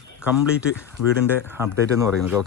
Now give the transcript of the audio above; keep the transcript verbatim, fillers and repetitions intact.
Complete വീടിന്റെ update എന്ന് പറയുന്നത്.